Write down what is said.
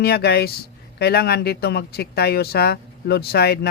Niya guys, kailangan dito mag-check tayo sa load side.